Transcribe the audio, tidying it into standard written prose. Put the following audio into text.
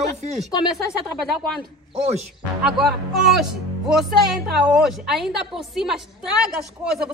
Eu fiz. Começaste a trabalhar quando? Hoje. Agora, hoje. Você entra hoje, ainda por cima estraga as coisas.